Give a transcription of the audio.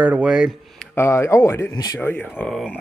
Away. Oh, I didn't show you. Oh my.